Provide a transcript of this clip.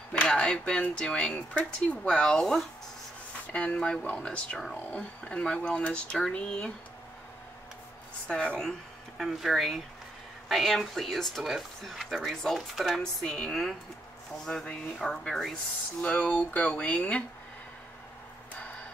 But yeah, I've been doing pretty well in my wellness journal and my wellness journey. So I am pleased with the results that I'm seeing, although they are very slow going.